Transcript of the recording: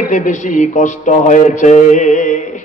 বেশি কষ্ট হয়েছে।